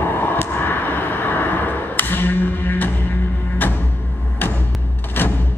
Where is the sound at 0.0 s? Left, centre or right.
Left.